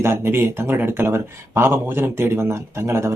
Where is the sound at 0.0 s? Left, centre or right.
Right.